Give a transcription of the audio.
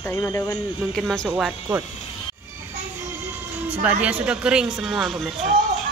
Tapi Madawan mungkin masuk wat kot. Sebab dia sudah kering semua pemirsa.